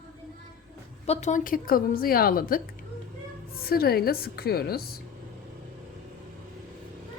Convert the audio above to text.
Baton kek kalıbımızı yağladık. Sırayla sıkıyoruz.